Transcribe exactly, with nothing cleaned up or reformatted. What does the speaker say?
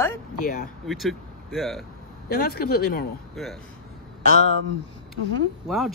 Yeah. We took, yeah. Yeah, that's completely normal. Yeah. Um, mm-hmm. Wow.